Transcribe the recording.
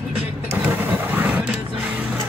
We check the gun, but doesn't mean I'm.